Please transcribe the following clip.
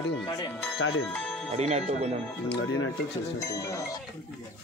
Start అయింది. అడిగినట్టు కొంచెం అడిగినట్టు చేసినట్టు.